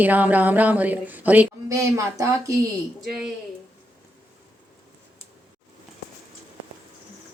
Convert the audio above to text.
Ram Ram Ram Hare Hare. Ambe माता की जय.